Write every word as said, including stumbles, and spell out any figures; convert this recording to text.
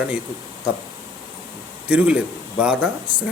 నీకు తప్ప తిరుగులేదు. బాధ, శ్రమ.